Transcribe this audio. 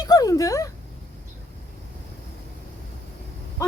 시간인데?